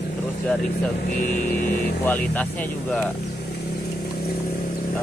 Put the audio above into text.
Terus dari segi kualitasnya juga.